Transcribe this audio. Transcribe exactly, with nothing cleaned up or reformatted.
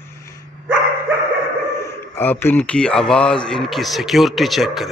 आप इनकी आवाज़, इनकी सिक्योरिटी चेक करें।